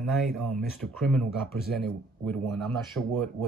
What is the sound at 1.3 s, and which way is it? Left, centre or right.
Speech, left.